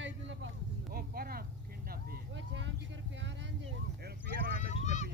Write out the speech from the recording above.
او پراں کھنڈا پیا۔ او شام تیکر پیا رہن دے۔ اینوں پیا رہن دے جتھے۔